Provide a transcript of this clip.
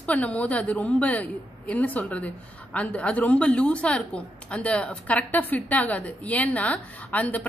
பண்ணும் போது அது ரொம்ப என்ன சொல்றது, அது ரொம்ப லூஸாக இருக்கும், அந்த கரெக்டாக ஃபிட் ஆகாது. ஏன்னா அந்த